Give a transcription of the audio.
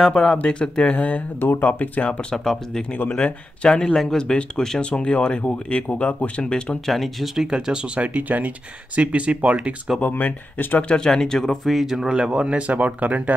यहाँ पर आप देख सकते हैं दो टॉपिक्स यहाँ पर सब टॉपिक्स देखने को मिल रहे हैं। Chinese language based questions होंगे और एक होगा question based on Chinese history, culture, society, Chinese CPC, politics, government structure, Chinese geography, general awareness about current।